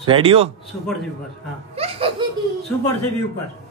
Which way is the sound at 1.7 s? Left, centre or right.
Centre.